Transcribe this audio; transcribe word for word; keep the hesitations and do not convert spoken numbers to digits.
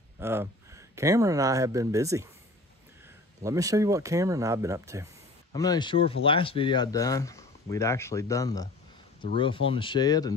Uh, Cameron and I have been busy. Let me show you what Cameron and I have been up to. I'm not even sure if the last video I'd done, we'd actually done the, the roof on the shed and